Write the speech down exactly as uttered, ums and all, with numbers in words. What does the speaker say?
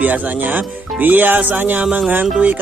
Biasanya, biasanya menghantui.